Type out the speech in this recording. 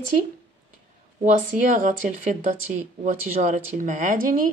وصياغة الفضة وتجارة المعادن.